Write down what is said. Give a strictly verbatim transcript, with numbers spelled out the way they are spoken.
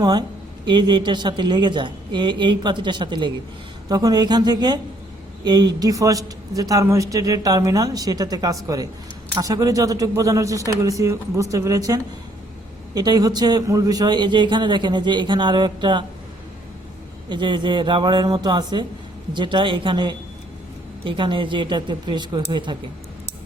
এই যে এটার সাথে লেগে যায়, এই পাতিটার সাথে লেগে, তখন এইখান থেকে এই ডিফ্রস্ট যে থার্মোস্টেটের টার্মিনাল সেটাতে কাজ করে। আশা করি যতটুকু বোঝানোর চেষ্টা করেছি বুঝতে পেরেছেন। এটাই হচ্ছে মূল বিষয়। এই যে এখানে দেখেন, এই যে এখানে আরও একটা এই যে এই যে রাবারের মতো আছে, যেটা এখানে এখানে যে এটাতে প্রেস হয়ে থাকে।